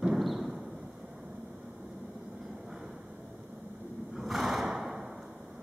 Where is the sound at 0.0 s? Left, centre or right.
Centre.